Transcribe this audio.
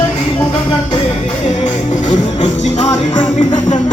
മുഖം കണ്ടേ, ഒരു കൊച്ചിമാരി പെണ്ണിനെ കണ്ടേ.